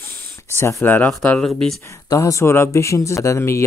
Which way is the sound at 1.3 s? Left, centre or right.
Centre.